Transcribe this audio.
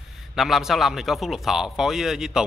55 65 thì có Phúc Lộc Thọ phối với Tùng.